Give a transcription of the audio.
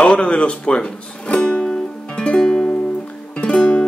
Hora de los pueblos.